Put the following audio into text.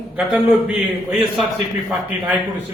గతంలో వైఎస్ఆర్సీపీ పార్టీ నాయకుడు.